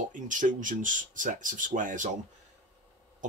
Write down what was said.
intrusion sets of squares on.